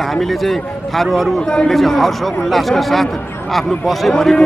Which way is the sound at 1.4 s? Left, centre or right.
Centre.